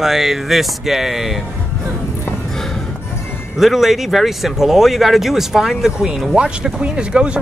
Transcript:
Play this game. Little lady, very simple. All you gotta do is find the queen. Watch the queen as it goes.